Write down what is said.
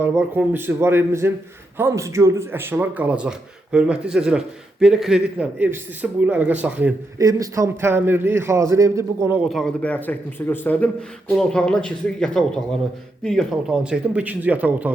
Var, kombisi var evimizin. Hamısı gördüyünüz əşyalar qalacaq. Hörmətli izləyicilər, belə kreditlə ev istəyirsə buyurun əlaqə saxlayın. Evimiz tam təmirli, hazır evdir. Bu qonaq otağıdır, bayaq çəkdim sizə göstərdim. Qonaq otağından keçirik yataq otaqlarına. Bir yataq otağını çəkdim, bu ikinci yataq otağı.